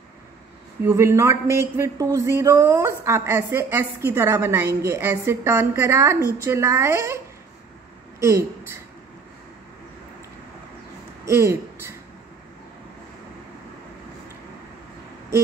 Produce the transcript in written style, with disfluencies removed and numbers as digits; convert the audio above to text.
You will not make with 2 zeros. आप ऐसे S की तरह बनाएंगे, ऐसे टर्न करा, नीचे लाए, 8 8।